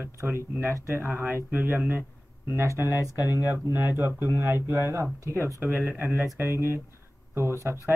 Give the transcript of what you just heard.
Sorry next, हाँ इसमें भी हमने नेक्स्ट एनालाइज करेंगे। अब नया जो आपके IPO आएगा, ठीक है, उसका भी एनालाइज करेंगे। तो सब्सक्राइब।